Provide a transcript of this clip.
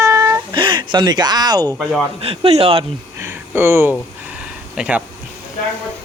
สนิทกับอ้าว ประยอน ประยอนโอ้ นะครับ